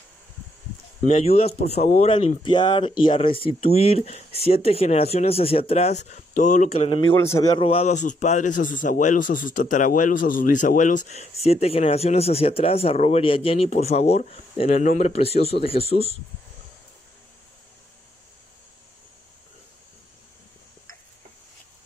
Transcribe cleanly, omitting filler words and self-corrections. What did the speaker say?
¿Me ayudas, por favor, a limpiar y a restituir 7 generaciones hacia atrás todo lo que el enemigo les había robado a sus padres, a sus abuelos, a sus tatarabuelos, a sus bisabuelos? 7 generaciones hacia atrás, a Robert y a Jenny, por favor, en el nombre precioso de Jesús.